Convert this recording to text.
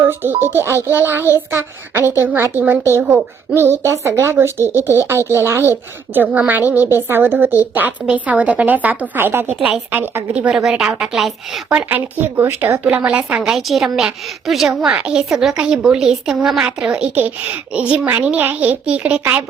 गोष्टी इथे ऐकलेल्या आहेस का? आणि तेव्हा ती म्हणते, हो, मी त्या सगळ्या गोष्टी इथे ऐकलेल्या आहेत. जेव्हा मानिनी बेसावध होती त्याच बेसावधपणाचा तू फायदा घेतलायस आणि अगदी बरोबर डाव टाकलायस. पण आणखी एक गोष्ट तुला मला सांगायची रम्या, तू जेव्हा हे सगळं काही बोललीस तेव्हा मात्र इथे जी मानिनी आहे ती इकडे काय